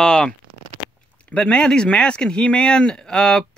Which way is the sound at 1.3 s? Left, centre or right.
Left.